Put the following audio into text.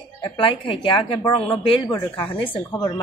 Apply khaikha, hwnkhe borokno bail bo rwkha hwnwi chwng khobor.